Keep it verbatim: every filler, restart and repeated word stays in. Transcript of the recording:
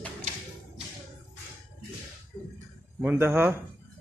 Muntaha.